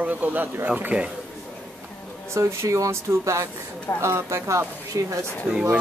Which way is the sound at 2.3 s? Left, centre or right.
Right.